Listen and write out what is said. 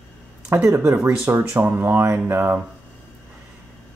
I did a bit of research online.